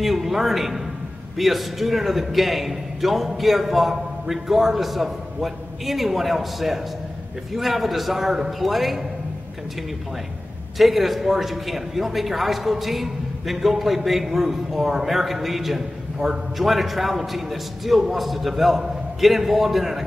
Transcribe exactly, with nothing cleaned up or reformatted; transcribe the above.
Learning, be a student of the game, don't give up regardless of what anyone else says. If you have a desire to play, continue playing. Take it as far as you can. If you don't make your high school team, then go play Babe Ruth or American Legion or join a travel team that still wants to develop. Get involved in an